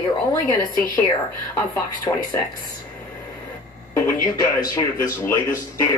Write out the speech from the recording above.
You're only going to see here on Fox 26. When you guys hear this latest theory,